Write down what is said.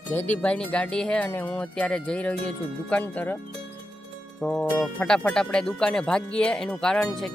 જયદીપભાઈની ગાડી છે અને હું અત્યારે જઈ રહ્યો છું દુકાન તરફ. તો ફટાફટ આપણે દુકાને ભાગીએ. એનું કારણ છે.